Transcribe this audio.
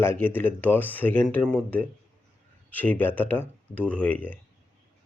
লাগিয়ে দিলে 10 সেকেন্ডের মধ্যে সেই ব্যথাটা দূর হয়ে যায়।